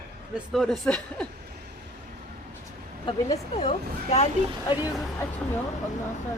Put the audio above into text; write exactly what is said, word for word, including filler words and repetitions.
Burası da orası. Tabelası da yok. Geldik, arıyoruz, açmıyor. Ondan sonra.